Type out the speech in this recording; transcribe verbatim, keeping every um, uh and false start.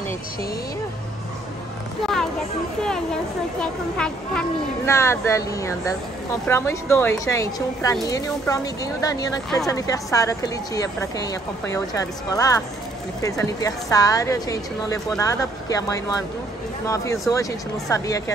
Netinha. Princesa, princesa, eu sou quer comprar pra mim. Nada, linda. Compramos dois, gente. Um pra Nina e um pro amiguinho da Nina, que fez aniversário aquele dia. Pra quem acompanhou o Diário Escolar, ele fez aniversário, a gente não levou nada, porque a mãe não, não avisou, a gente não sabia que